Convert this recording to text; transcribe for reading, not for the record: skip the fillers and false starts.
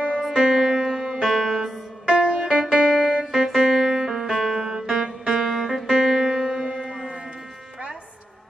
Also come down like this. One, rest.